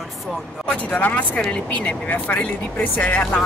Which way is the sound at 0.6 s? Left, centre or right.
Left.